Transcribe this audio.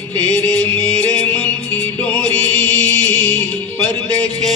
तेरे मेरे मन की डोरी, पर्दे के।